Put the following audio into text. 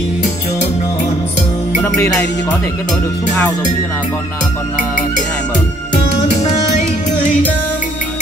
Con âm ly này thì có thể kết nối được sub out giống như là con 92M.